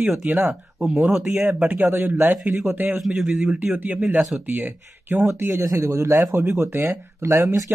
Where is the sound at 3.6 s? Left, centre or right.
Centre.